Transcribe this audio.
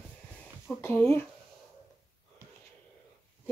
Okei.